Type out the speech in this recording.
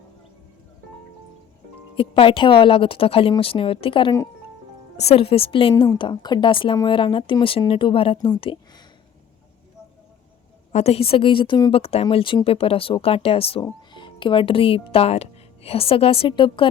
एक पाय ठेवावा लागत होता खाली मशीनीवरती, कारण सरफेस प्लेन नव्हता. खड्डा असल्यामुळे रानात ती मशीन नीट उभा राहत नव्हती. आता ही सगळी जी तुम्ही बघताय, मल्चिंग पेपर असो, काट्या असो किंवा ड्रीप तार, ह्या सगळा सेटअप.